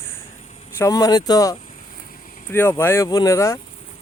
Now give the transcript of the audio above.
সম্মানিত প্রিয় ভাই বোনেরা,